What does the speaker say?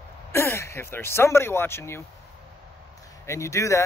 If there's somebody watching you and you do that,